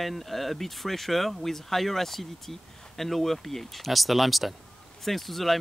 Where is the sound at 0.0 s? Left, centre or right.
Centre.